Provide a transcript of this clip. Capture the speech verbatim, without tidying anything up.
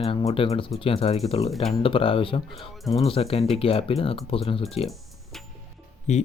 അങ്ങോട്ടും ഇങ്ങോട്ടും സ്വിച്ച് ചെയ്യാൻ സാധിക്കത്തുള്ളൂ. രണ്ട് പ്രാവശ്യം മൂന്ന് സെക്കൻഡ് ഗ്യാപ്പിൽ നമുക്ക് പൊസിഷൻ സ്വിച്ച് ചെയ്യാം. ഈ.